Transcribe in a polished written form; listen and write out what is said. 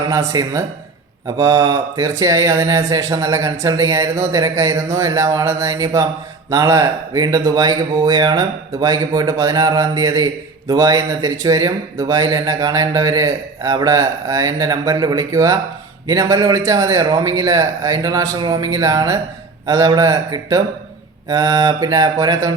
വാരണാസിയിൽ നിന്ന്. അപ്പോൾ തീർച്ചയായും അതിന് ശേഷം നല്ല കൺസൾട്ടിങ് ആയിരുന്നു, തിരക്കായിരുന്നു, എല്ലാമാണ്. ഇനിയിപ്പം നാളെ വീണ്ടും ദുബായിക്ക് പോവുകയാണ്. ദുബായിക്ക് പോയിട്ട് 16-ാം തീയതി ദുബായിൽ നിന്ന് തിരിച്ചു വരും. ദുബായിൽ എന്നെ കാണേണ്ടവർ അവിടെ എന്റെ നമ്പറിൽ വിളിക്കുക. ഈ നമ്പറിൽ വിളിച്ചാൽ മതി. റോമിങ്ങിൽ, ഇന്റർനാഷണൽ റോമിങ്ങിലാണ്, അതവിടെ കിട്ടും. പിന്നെ പോരാത്തതുകൊണ്ട്.